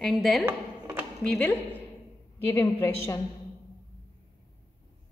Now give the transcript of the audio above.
And then we will give impression.